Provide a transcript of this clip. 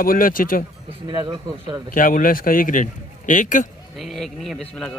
बोल रहे हो चीचो? बिस्मिल्लाह करो, खूबसूरत। क्या बोल रहा है इसका? एक रेट एक नहीं, एक नहीं है, बिस्मिल्लाह।